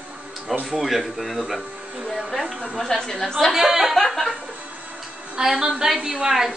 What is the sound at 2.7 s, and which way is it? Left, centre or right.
Speech, centre.